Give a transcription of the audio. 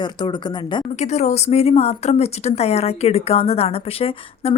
ചേർത്ത് കൊടുക്കുന്നുണ്ട്. നമുക്കിത് റോസ്മേരി മാത്രം വെച്ചിട്ടും തയ്യാറാക്കി എടുക്കാവുന്നതാണ്. പക്ഷേ നമ്മൾ